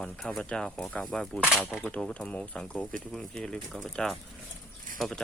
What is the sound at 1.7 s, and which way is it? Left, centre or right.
Speech, centre.